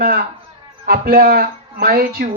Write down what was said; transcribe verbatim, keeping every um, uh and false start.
आपल्या मायेची.